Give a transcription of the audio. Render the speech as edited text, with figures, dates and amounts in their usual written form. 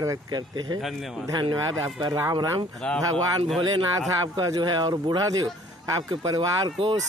व्यक्त करते हैं। धन्यवाद। धन्यवाद आपका। राम राम। भगवान भोलेनाथ आपका जो है और बूढ़ा देव आपके परिवार को।